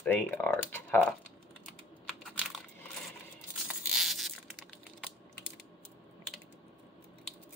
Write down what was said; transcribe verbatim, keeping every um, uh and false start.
They are tough.